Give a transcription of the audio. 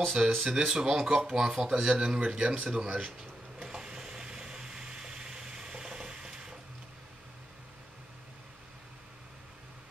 C'est décevant encore pour un Fantasia de la nouvelle gamme, c'est dommage.